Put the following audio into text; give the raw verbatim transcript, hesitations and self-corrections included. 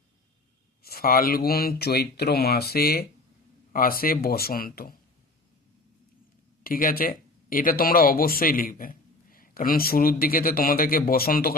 ফাল্গুন চৈত্র মাসে আসে বসন্ত। ঠিক আছে, এটা তোমরা অবশ্যই লিখবে, কারণ শুরুর দিকে তো তোমাদেরকে বসন্ত।